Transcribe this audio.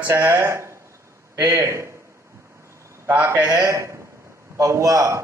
है पेड़, काक है कौआ।